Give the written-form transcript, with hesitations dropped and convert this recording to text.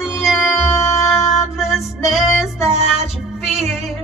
The endlessness that you fear.